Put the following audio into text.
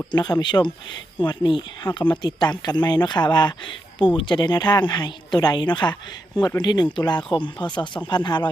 เนาะค่ะคุณผู้ชมงวดนี้เราก็มาติดตามกันใหม่เนาะค่ะว่า ปู่จะได้แนวทางให้ตัวใดเนาะค่ะงวดวันที่ 1 ตุลาคม พศ